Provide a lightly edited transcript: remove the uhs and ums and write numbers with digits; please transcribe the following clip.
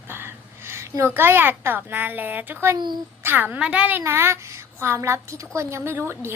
หนูก็อยากตอบนานแล้ว ทุกคนถามมาได้เลยนะ ความลับที่ทุกคนยังไม่รู้เดี๋ยว